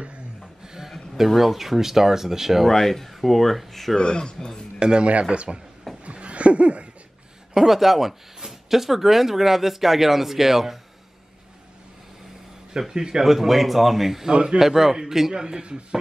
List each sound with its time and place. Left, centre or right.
1.1 s speech: centre
2.7 s speech: centre
3.9 s speech: left
4.7 s a man's voice: right
6.0 s a sound: right
7.5 s speech: centre
12.7 s speech: centre
14.3 s a man's voice: right
14.6 s speech: centre
15.4 s a man's voice: right